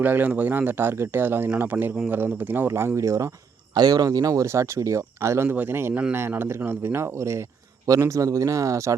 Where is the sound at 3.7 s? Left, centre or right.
Right.